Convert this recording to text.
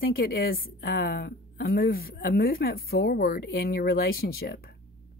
Think it is a movement forward in your relationship.